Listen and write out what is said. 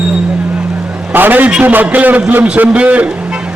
அனைத்து மக்களிடத்திலும் சென்று.